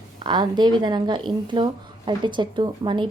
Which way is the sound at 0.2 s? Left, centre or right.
Centre.